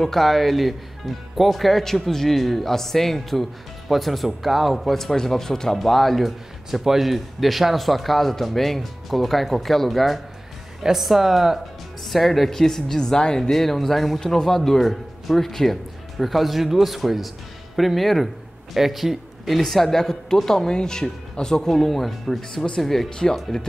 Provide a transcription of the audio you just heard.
Colocar ele em qualquer tipo de assento, pode ser no seu carro, você pode levar para o seu trabalho, você pode deixar na sua casa também, colocar em qualquer lugar. Essa cerda aqui, esse design dele é um design muito inovador. Por quê? Por causa de duas coisas. Primeiro é que ele se adequa totalmente à sua coluna, porque se você ver aqui, ó, ele tem